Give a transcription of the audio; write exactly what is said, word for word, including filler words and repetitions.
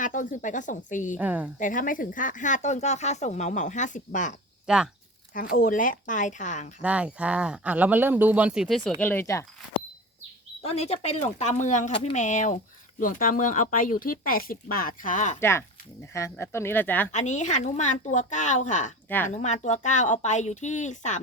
ต้นขึ้นไปก็ส่งฟรี เออ แต่ถ้าไม่ถึงค่าห้าต้นก็ค่าส่งเหมาเหมาห้าสิบบาท จ้ะ ทั้งโอนและปลายทางค่ะ ได้ค่ะอ่ะเรามาเริ่มดูบอลสีที่สวยกันเลยจ้ะ ต้นนี้จะเป็นหลวงตาเมืองค่ะพี่แมว หลวงตาเมืองเอาไปอยู่ที่แปดสิบบาทค่ะ จ้ะนี่นะคะ แล้วต้นนี้ละจ๊ะ อันนี้หนุมานตัวเก้าค่ะ จ้ะ หนุมานตัวเก้าเอาไปอยู่ที่สาม